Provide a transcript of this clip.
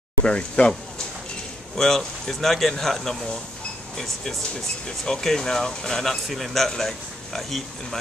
Berry. Go. Well, it's not getting hot no more. It's okay now, and I'm not feeling that like a heat in my.